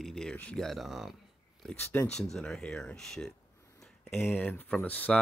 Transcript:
There, she got extensions in her hair and shit. And from the side.